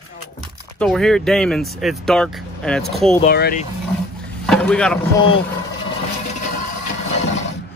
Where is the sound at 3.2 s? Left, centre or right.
Left.